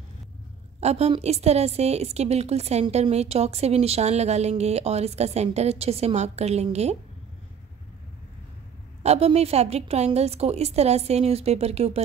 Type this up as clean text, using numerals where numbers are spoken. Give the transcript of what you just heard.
अब हम इस तरह से इसके बिल्कुल सेंटर में चौक से भी निशान लगा लेंगे और इसका सेंटर अच्छे से मार्क कर लेंगे। अब हमें फैब्रिक ट्रायंगल्स को इस तरह से न्यूज़पेपर के ऊपर